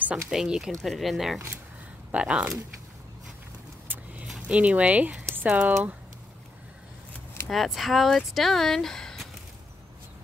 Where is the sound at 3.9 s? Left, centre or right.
Right.